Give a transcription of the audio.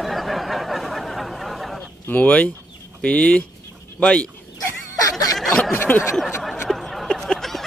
1 2 3។